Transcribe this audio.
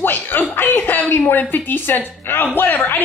Wait, I didn't have any more than 50 cents. Whatever, I